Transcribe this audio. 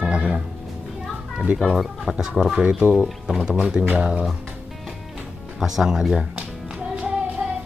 Tengahnya. Jadi kalau pakai Scorpio itu teman-teman tinggal pasang aja.